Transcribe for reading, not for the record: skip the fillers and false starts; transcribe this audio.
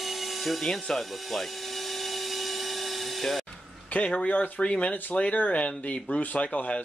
See what the inside looks like. Okay, here we are 3 minutes later, and the BrewCycle has